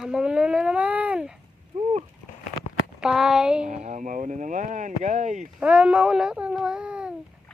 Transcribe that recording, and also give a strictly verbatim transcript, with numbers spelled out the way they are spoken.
Mamaw na na naman. Tay. Mamaw na naman, guys. Mamaw na na naman.